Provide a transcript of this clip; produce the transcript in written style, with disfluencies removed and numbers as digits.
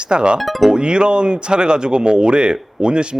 치다가 뭐 이런 차를 가지고 뭐 올해 5년 10년.